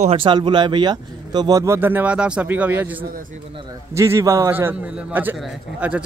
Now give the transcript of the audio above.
हर साल बुलाए भैया, तो बहुत बहुत धन्यवाद आप सभी का भैया। जिस जी जी बाबा का अच्छा अच्छा।